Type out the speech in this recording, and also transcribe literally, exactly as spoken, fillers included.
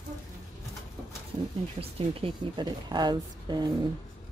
It's an interesting keiki, but it has been